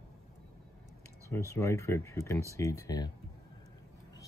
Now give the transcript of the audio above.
So it's right fit, you can see it here.